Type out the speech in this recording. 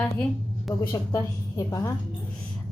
आहे, बघू शकता. हे पहा.